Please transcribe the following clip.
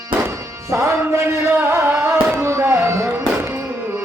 సాంద్రనిలారుదాభం.